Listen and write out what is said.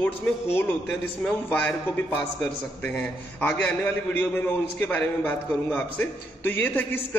में होल होते हैं जिसमें हम वायर को भी पास कर सकते हैं। आगे आने वाली वीडियो में मैं उसके बारे में बात करूंगा आपसे। तो ये था कि।